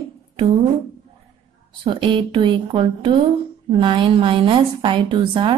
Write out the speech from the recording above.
2. So A2 equal to 9 minus 5 2s are.